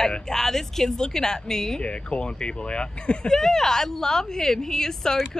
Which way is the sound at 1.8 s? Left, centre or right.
Left.